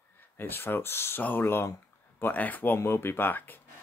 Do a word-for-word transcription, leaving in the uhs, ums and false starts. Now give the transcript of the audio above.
It's felt so long, but F one will be back.